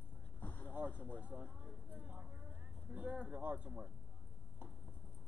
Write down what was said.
Hit it hard somewhere, son. Be there. Hit it hard somewhere.